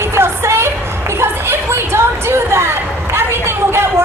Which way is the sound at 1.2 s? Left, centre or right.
Right.